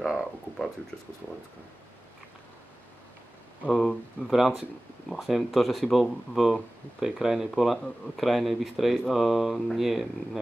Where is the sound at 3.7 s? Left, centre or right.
Centre.